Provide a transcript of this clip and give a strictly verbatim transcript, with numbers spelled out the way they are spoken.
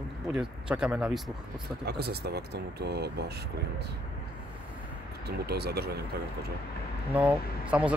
Bude, čakáme na výsluch v podstate. Ako sa stáva k tomuto váš klient? K tomuto zadržaniu, tak akože? No, samozrejme.